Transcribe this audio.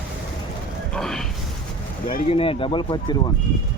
ಬ್ಯಾಡಗಿನ 5531.